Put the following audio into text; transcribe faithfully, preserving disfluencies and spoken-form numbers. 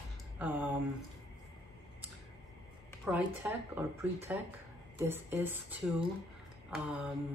Um, Pritech or Pretech. This is to um,